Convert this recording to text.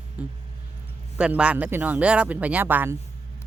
เพื่อนบ้านเด้อพี่น้องเด้อ ลาวเป็นพยาบาล